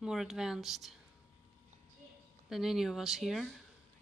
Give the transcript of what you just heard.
More advanced than any of us here.